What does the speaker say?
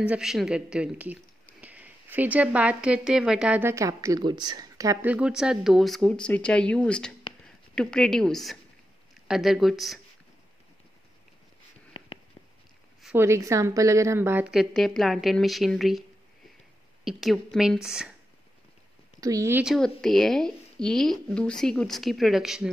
Consumption करते हो उनकी। फिर जब बात करते हैं what are the capital goods. Capital goods are those goods which are used to produce other goods. For example अगर हम बात करते हैं plant and machinery, equipments, तो ये जो होते हैं ये दूसरी गुड्स की प्रोडक्शन।